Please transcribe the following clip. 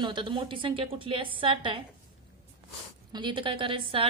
आता मोठी संख्या कुठली आहे? 60 आहे. म्हणजे इथं काय करायचं? 60.